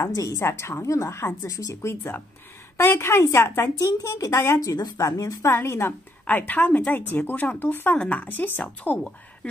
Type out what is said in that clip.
讲解一下常用的汉字书写规则。大家看一下，咱今天给大家举的反面范例呢，哎，他们在结构上都犯了哪些小错误？